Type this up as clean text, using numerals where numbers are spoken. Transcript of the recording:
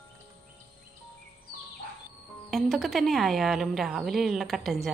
എന്തൊക്കെ തന്നെ ആയാലും രാവിലെയുള്ള കട്ടൻ ചായ.